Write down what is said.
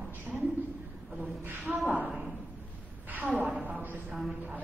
ვაჩენთ, რომ მთავარი ბავშვის განვითარების.